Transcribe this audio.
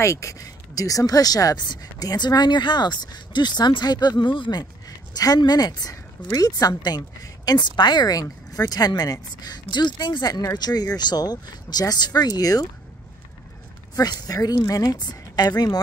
Hike, do some push-ups, dance around your house, do some type of movement. 10 minutes, read something inspiring for 10 minutes. Do things that nurture your soul just for you for 30 minutes every morning.